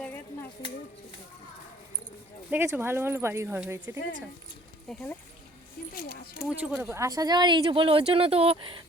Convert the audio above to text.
দেখেছো ভালো ভালো বাড়ি ঘর হয়েছে, দেখেছো এখানে উঁচু করে আসা যাওয়ার। এই যে বলো, ওর জন্য তো।